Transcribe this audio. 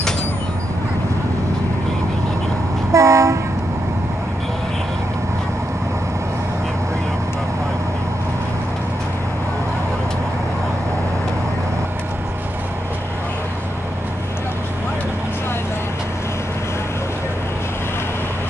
Yeah, bring it up about 5 feet.